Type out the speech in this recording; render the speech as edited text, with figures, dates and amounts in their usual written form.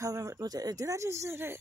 Did I just say that?